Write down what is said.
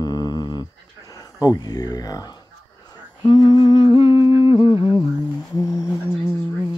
Oh, yeah.